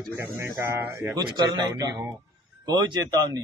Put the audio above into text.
करने का या कोई कुछ करने का। चेतावनी हो? कोई चेतावनी।